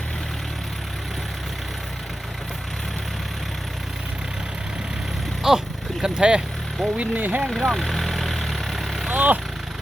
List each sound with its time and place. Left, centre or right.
5.4 s vehicle: centre
6.9 s speech: right
7.2 s speech: right
7.5 s vehicle: centre
9.1 s speech: right